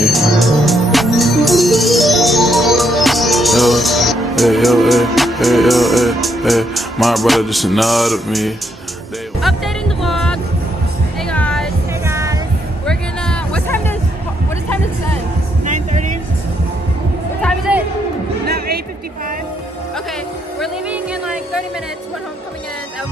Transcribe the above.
L A L A A L A A. My brother just another me. Updating the vlog. Hey guys. Hey guys. We're gonna. What time does it end? 9:30. What time is it? No, 8:55. Okay, we're leaving in like 30 minutes when homecoming ends. And